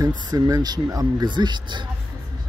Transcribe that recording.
Kennst den Menschen am Gesicht.